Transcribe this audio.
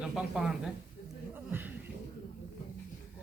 좀 빵빵한데?